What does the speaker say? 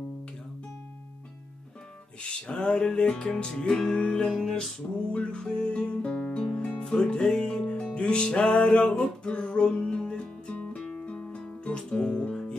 När kärlekens gyllene solsken för dig, du kära, upprunnit, då stå.